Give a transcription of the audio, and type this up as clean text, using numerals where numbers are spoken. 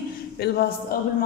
بالبسط أو بالمقام.